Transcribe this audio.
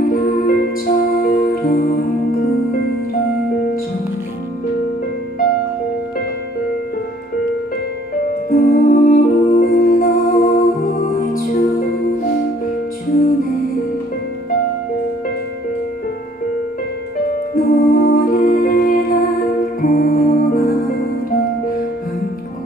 바람처럼 구름처럼 너울 너울 춤을 추네. 너를 안고 나를 안고.